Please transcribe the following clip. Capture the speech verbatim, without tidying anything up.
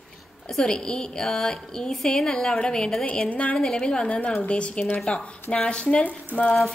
Sorry, ഈ ഈസേ എന്നല്ല അവിടെ വേണ്ടത്, എന്നാണ് നിലവിൽ വന്നതെന്നാണ് ഉദ്ദേശിക്കുന്നത് കേട്ടോ. നാഷണൽ.